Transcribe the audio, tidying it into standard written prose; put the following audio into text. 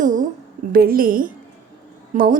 ಬೆಳ್ಳಿ ಮೌನ.